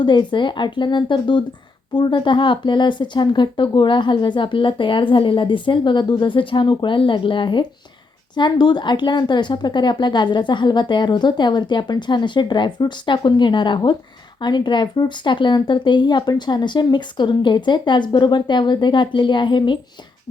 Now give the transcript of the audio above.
द्यायचं आहे. आटल्यानंतर दूध पूर्णतः आपल्याला असं छान घट्ट गोळा हलव्याचा आपल्याला तयार झालेला दिसेल. बघा, दूध असं छान उकळायला लागलं आहे. छान दूध आटल्यानंतर अशा प्रकारे आपला गाजराचा हलवा तयार होतो. त्यावरती आपण छान असे ड्रायफ्रूट्स टाकून घेणार आहोत आणि ड्रायफ्रूट्स टाकल्यानंतर तेही आपण छान असे मिक्स करून घ्यायचे आहे. त्याचबरोबर त्यामध्ये घातलेली आहे मी.